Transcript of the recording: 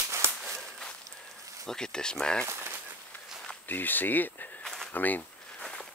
Look at this, Matt. Do you see it? I mean,